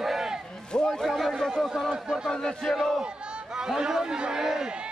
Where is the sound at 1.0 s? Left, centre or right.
Centre.